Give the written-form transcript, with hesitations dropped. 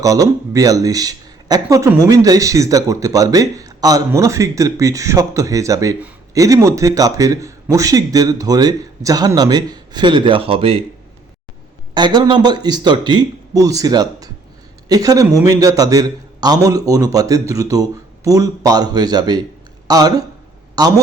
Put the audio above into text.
কলম 42। একমাত্র মুমিনরাই সিজদা করতে পারবে, আর মুনাফিকদের পিঠ শক্ত হয়ে যাবে। এরই মধ্যে কাফের মুশরিকদের ধরে জাহান্নামে ফেলে দেওয়া হবে। 11 নম্বর স্তরটি পুলসিরাত। এখানে মুমিনরা তাদের আমল অনুপাতে দ্রুত পুল পার হয়ে যাবে, আর আমল।